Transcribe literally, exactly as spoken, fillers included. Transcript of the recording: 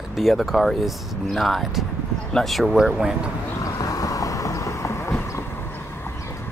The other car is not. Not sure where it went.